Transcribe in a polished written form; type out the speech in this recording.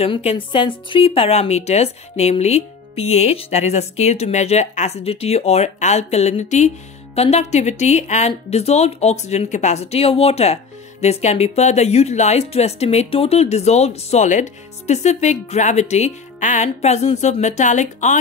Can sense three parameters, namely pH, that is a scale to measure acidity or alkalinity, conductivity, and dissolved oxygen capacity of water. This can be further utilized to estimate total dissolved solid, specific gravity, and presence of metallic